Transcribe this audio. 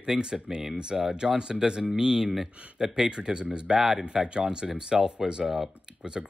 Thinks it means. Johnson doesn't mean that patriotism is bad. In fact, Johnson himself was a